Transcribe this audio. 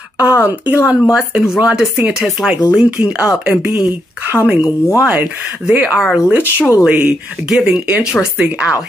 Elon Musk and Ron DeSantis like linking up and becoming one. They are literally giving interesting out.